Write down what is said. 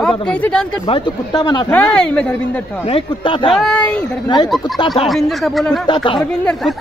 आप कैसे डांस कर? भाई तू कुत्ता बना था। नहीं, मैं धर्मिंदर था। नहीं कुत्ता था। नहीं, नहीं तो कुत्ता था। धर्मिंदर था बोला ना। कुत्ता था। धर्मिंदर था।